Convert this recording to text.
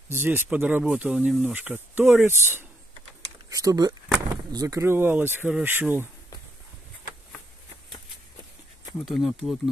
Здесь подработал немножко торец, чтобы закрывалось хорошо. Вот она плотно.